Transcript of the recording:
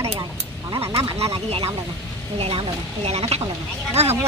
Đi rồi. Còn nếu mà anh đá mạnh lên là như vậy là không được nè, như vậy là không được nè, như vậy là nó cắt không được nè. Nó không.